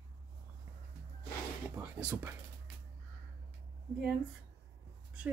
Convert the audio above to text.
Pachnie super. Więc.